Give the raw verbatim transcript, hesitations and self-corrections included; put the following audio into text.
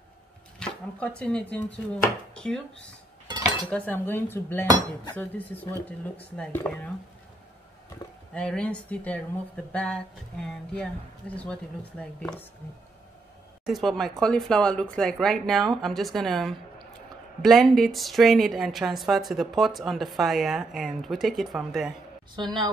I'm cutting it into cubes because I'm going to blend it. So this is what it looks like, you know. I rinsed it, I removed the back, and yeah, this is what it looks like basically. This is what my cauliflower looks like right now. I'm just gonna blend it, strain it, and transfer to the pot on the fire, and we take it from there. So now